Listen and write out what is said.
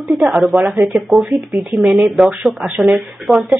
বিজ্ঞপ্তিতে আরও বলা হয়েছে, কোভিড বিধি মেনে দর্শক আসনের 50।